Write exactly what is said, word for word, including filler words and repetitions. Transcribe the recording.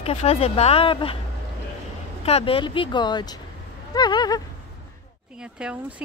Quer fazer barba, cabelo e bigode. Tem até um.